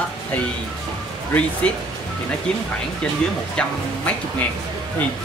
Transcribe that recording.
Thì receipt thì nó chiếm khoảng trên dưới 100 mấy chục ngàn. Thì.